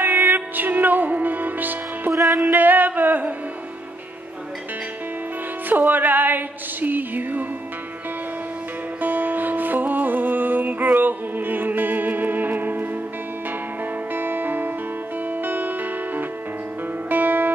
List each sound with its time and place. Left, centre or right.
0.0 s music: right
5.7 s music: right
9.0 s music: right
14.1 s music: right
17.1 s music: right